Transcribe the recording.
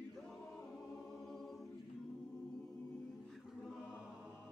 Don't you cry.